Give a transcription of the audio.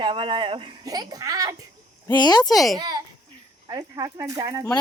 আবার ভেঙে গেছে? আরে থাক না, যায় না। মানে।